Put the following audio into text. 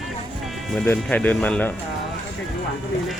เหมือนเดินใครเดินมันแล้ว หวานก็มีนะ